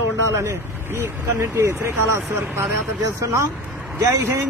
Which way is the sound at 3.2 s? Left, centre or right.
Right.